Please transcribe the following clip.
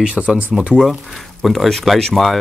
Wie ich das sonst immer tue, und euch gleich mal